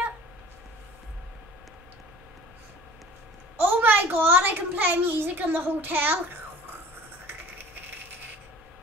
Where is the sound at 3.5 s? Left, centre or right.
Right.